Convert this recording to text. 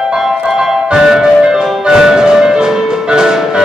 (no speech)